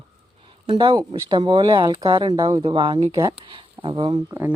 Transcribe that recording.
ഉണ്ടാവും, ഇഷ്ടംപോലെ ആൾക്കാരുണ്ടാവും ഇത് വാങ്ങിക്കാൻ. അപ്പം.